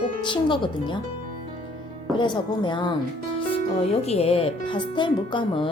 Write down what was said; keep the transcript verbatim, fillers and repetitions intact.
꼭 친 거거든요. 그래서 보면 어, 여기에 파스텔 물감을